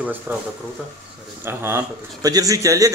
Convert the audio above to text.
Правда, круто. Ага. Подержите Олега.